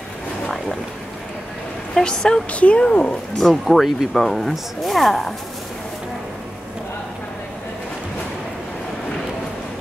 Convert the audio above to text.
Find them. They're so cute. Little gravy bones. Yeah.